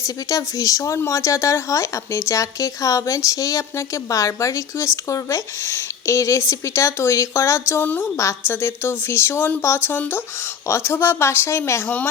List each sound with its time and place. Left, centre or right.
0.0 s a woman's voice: left